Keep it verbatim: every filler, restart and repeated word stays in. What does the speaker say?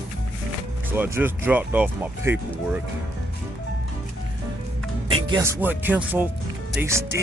So I just dropped off my paperwork. And guess what, kinfolk? They still